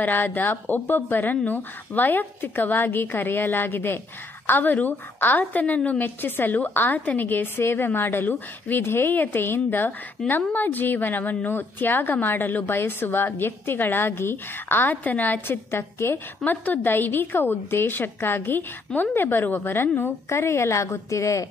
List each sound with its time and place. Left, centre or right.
0.0 s a woman's voice: left
16.4 s a woman's voice: left